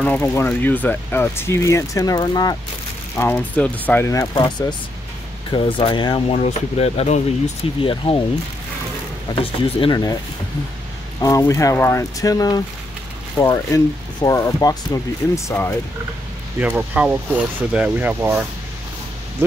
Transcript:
Don't know if I'm going to use a TV antenna or not. I'm still deciding that process because I am one of those people that I don't even use TV at home. I just use the internet. We have our antenna for our box is going to be inside. We have our power cord for that. We have our,